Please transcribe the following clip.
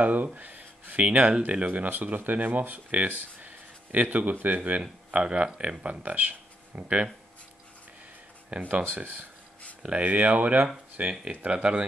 Final de lo que nosotros tenemos es esto que ustedes ven acá en pantalla. ¿Okay? Entonces, la idea ahora, ¿sí?, es tratar de